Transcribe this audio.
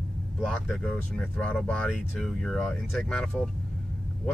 block that goes from your throttle body to your intake manifold. What